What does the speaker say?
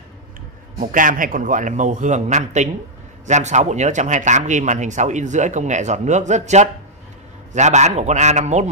Màu cam hay còn gọi là màu hường nam tính. RAM 6 bộ nhớ 128 GB, màn hình 6 inch rưỡi, công nghệ giọt nước rất chất. Giá bán của con A51.